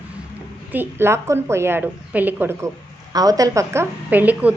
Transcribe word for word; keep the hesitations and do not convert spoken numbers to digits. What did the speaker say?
లాక్కొని పోయాడు పెళ్ళికొడుకు. అవతల పక్క పెళ్లి కూతురు.